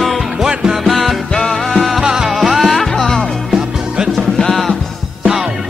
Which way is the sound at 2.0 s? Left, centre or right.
Centre.